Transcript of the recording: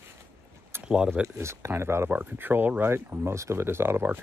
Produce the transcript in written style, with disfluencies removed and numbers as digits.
A lot of it is kind of out of our control, right? Or most of it is out of our